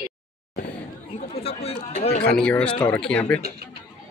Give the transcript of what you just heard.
खाने की व्यवस्था हो रखी है यहाँ पे।